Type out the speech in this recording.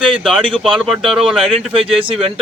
ఈ దాడికి పాల్పడ్డారో వాళ్ళని ఐడెంటిఫై చేసి వెంటనే.